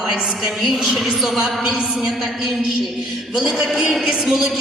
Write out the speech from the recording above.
Майська ніч, Лісова пісня та інші. Велика кількість молоді.